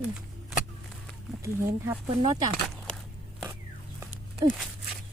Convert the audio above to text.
มาที่เห็นทับเพิ่นเนาะจ้ะ